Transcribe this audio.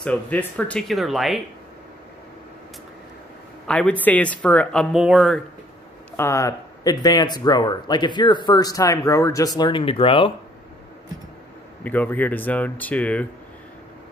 So this particular light, I would say, is for a more advanced grower. Like if you're a first-time grower just learning to grow, let me go over here to zone 2.